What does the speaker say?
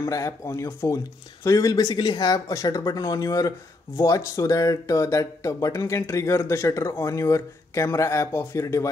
App on your phone. So you will basically have a shutter button on your watch so that that button can trigger the shutter on your camera app of your device.